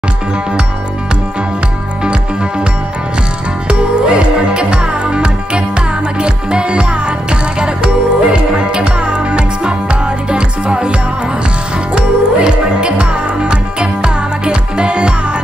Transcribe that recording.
Ooh, ma che va, ma che va, ma che bella. Can I get a ooh, ma che va, makes my body dance for ya. Ooh, ma che va, ma che va, ma che bella.